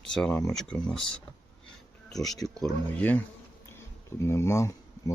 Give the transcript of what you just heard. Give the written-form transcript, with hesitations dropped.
Ця рамочка у нас трошки корму є, тут нема.